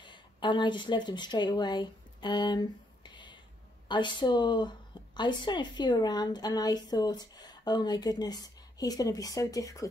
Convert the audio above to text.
And I just loved him straight away. I saw a few around and I thought, oh my goodness, he's going to be so difficult.